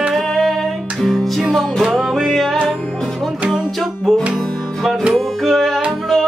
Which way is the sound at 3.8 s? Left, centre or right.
Centre.